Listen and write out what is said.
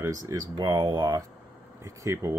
Is well capable.